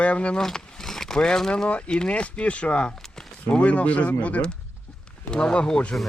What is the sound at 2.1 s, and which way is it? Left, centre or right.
Speech, left.